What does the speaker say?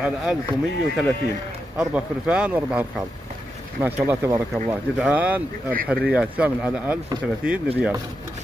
على 1130، 4 خرفان و4 أرقام. ما شاء الله تبارك الله. جدعان الحريات سامن على 1030 ريال.